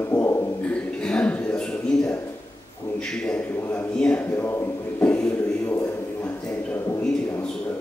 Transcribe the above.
Un po' perché parte della sua vita coincide anche con la mia, però in quel periodo io ero meno attento alla politica, ma soprattutto